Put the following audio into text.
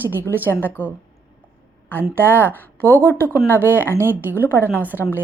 దిగులు చెందకు. అంతా పోగొట్టుకున్నవే అని దిగులు పడనవసరం లేదు.